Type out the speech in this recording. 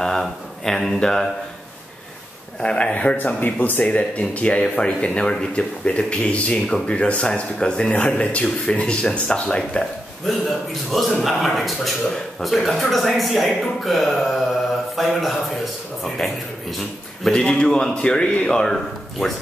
And I heard some people say that in TIFR you can never get a PhD in computer science because they never let you finish and stuff like that. Well, it's worse in mathematics for sure. Okay. So in computer science, see, I took 5.5 years roughly to finish my PhD. Mm-hmm. But did you do on theory or what?